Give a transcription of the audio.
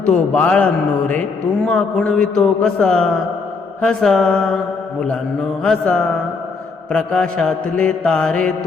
तो बाळांनो रे तुम्हा खुणवितो कसा, हसा मुलांनो हसा. प्रकाशातले तारे.